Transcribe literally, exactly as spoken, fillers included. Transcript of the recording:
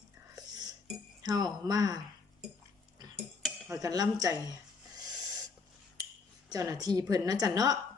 เฮามา ให้กำลังใจ เจ้าหน้าที่เพิ่นนะจ๊ะเนาะ